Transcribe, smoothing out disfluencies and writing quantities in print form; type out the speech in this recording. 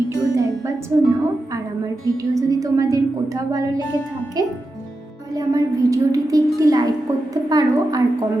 Video দেখবার জন্য। আর আমার ভিডিও যদি তোমাদের কোথাও ভালো লেগে থাকে, তাহলে আমার ভিডিওটিতে একটি লাইক করতে পারো আর কমেন্ট।